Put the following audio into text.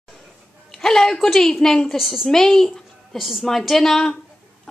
Hello, good evening. This is me. This is my dinner.